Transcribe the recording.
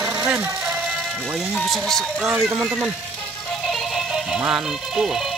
Keren. Buayanya besar sekali teman-teman. Mantul.